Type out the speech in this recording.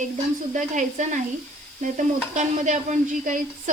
एकदमसुद्धा घ्यायचा नाही, नाहीतर मोदकांमध्ये आपण जी काही